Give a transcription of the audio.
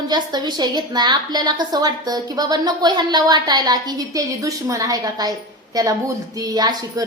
जास्त विषय घेत नाही. आपल्याला कसं वाटतं की बाबा नको ह्यांना वाटायला की ही त्याची दुश्मन आहे का काय, त्याला बोलती अशी कर.